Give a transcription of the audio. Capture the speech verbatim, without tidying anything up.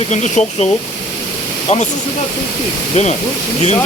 Sıkıntı çok soğuk. Ama O kadar soğuk değil. Değil mi? Bu şimdi Girince.